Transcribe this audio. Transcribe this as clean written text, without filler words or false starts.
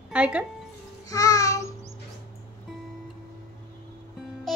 हाय कर. हाय.